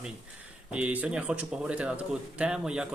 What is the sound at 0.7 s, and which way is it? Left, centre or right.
Speech, right.